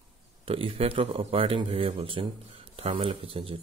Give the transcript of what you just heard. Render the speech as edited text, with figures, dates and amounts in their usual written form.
তো effect of operating variables in thermal efficiency.